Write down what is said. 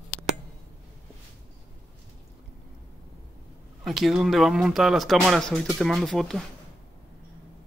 Aquí es donde van montadas las cámaras. Ahorita te mando foto.